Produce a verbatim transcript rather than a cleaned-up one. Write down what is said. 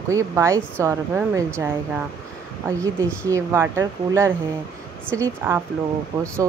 ये बाईस सौ रुपये में मिल जाएगा। और ये देखिए वाटर कूलर है, सिर्फ आप लोगों को सौ।